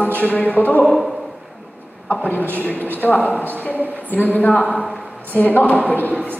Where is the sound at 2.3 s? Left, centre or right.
Left.